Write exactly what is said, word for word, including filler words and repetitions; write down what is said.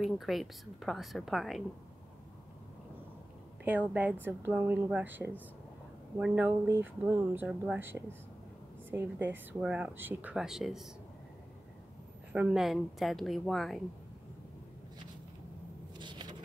Grapes of Proserpine. Pale beds of blowing rushes, where no leaf blooms or blushes, save this whereout she crushes for men deadly wine.